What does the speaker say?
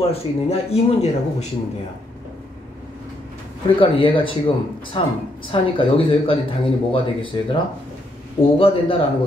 구할 수 있느냐 이 문제라고 보시면 돼요. 그러니까 얘가 지금 3, 4니까 여기서 여기까지 당연히 뭐가 되겠어요, 얘들아? 5가 된다라는 거.